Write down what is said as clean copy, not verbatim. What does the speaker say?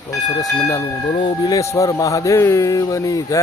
તો સરસ મજાનું બોલો બિલેશ્વર મહાદેવની જય.